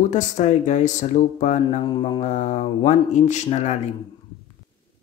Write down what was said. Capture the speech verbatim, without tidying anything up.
Butas tayo guys sa lupa ng mga one inch na lalim.